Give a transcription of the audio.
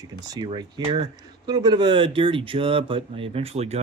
You can see right here, a little bit of a dirty job, but I eventually got